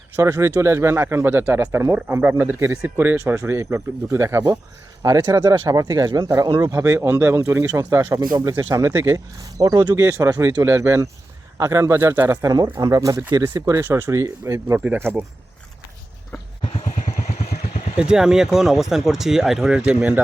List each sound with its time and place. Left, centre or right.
0.2 s speech: right
5.5 s speech: right
6.8 s speech: right
8.9 s speech: right
9.1 s speech: right
9.9 s speech: right
10.2 s speech: right
10.7 s speech: right
12.4 s speech: right
18.0 s speech: centre